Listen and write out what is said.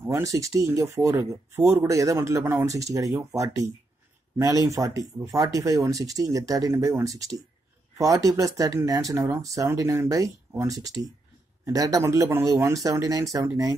160 இங்கே 4 இருக்குது. 4 கூட எதை மல்டிப்ளை பண்ணால் 160 கிடைக்கும்? 40. மேலேயும் 40. இப்போ 45 160, இங்கே 13 by 160. 40 plus 13 answer என்ன வரும்? 79 by 160. டேரெக்டாக மல்டிப்ளை பண்ணும்போது 179 79.